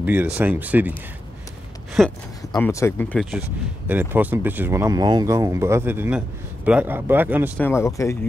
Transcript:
Be in the same city. I'm gonna take them pictures and then post them pictures when I'm long gone. But other than that, but I can understand, like, okay,